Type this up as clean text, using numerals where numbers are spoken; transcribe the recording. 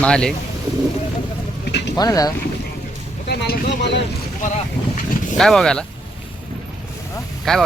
माल आहे. कोणाला काय भाव गेला? काय भाव?